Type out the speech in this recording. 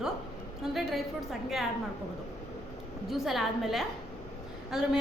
ಅಂದರೆ dry fruits ಹಂಗೆ add ಮಾಡ್ಕೊಬೋದು. ಜ್ಯೂಸೆಲ್ಲ ಆದಮೇಲೆ ಅದ್ರ ಮೇಲೆ.